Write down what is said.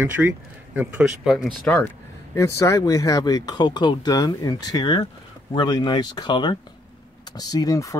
Entry and push button start. Inside we have a Cocodun interior, really nice color. Seating for